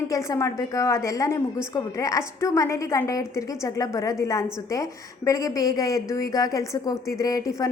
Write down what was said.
ಕೆಲಸ ಮಾಡಬೇಕು ಅದೆಲ್ಲನೇ ಮುಗಿಸ್ಕೊಬಿಟ್ರೆ ಅಷ್ಟು ಮನೇಲಿ ಗಂಡ ಹೆಂಡ್ತಿರಿಗೆ ಜಗಳ ಬರೋದಿಲ್ಲ ಅನಿಸುತ್ತೆ. ಬೆಳಗ್ಗೆ ಬೇಗ ಎದ್ದು ಈಗ ಕೆಲ್ಸಕ್ಕೆ ಹೋಗ್ತಿದ್ರೆ ಟಿಫನ್.